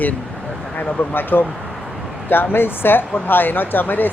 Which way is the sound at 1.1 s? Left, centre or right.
Left.